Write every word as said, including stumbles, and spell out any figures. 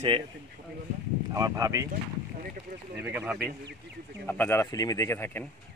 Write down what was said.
আমার ভাবি, রেবেকা ভাবি, আপনারা যারা ফিল্মে দেখে থাকেন।